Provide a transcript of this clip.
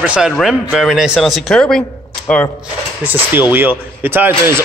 Side rim, very nice. I don't see curbing, or this is a steel wheel. Your tire is